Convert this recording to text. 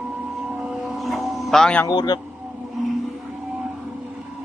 ทางยางอูดครับ